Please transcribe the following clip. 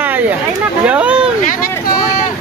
Yun. Salamat po.